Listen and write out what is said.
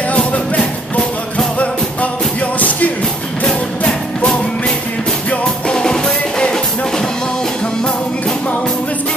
Held back for the color of your skin. Held back for making your own way. Now come on, come on, come on, let's